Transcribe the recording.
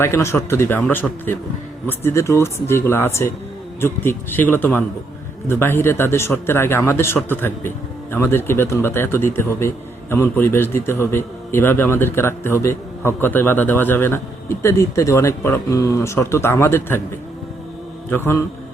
কেন শর্ত দিবে? আমরা শর্ত দেব। মসজিদের রুলস যেগুলো আছে যৌক্তিক, সেগুলো তো মানবো, কিন্তু বাহিরে তাদের শর্তের আগে আমাদের শর্ত থাকবে। আমাদেরকে বেতন ভাতা এত দিতে হবে, এমন পরিবেশ দিতে হবে, এভাবে আমাদেরকে রাখতে হবে, হক কথায় বাধা দেওয়া যাবে না, ইত্যাদি ইত্যাদি অনেক শর্ত তো আমাদের থাকবে। যখন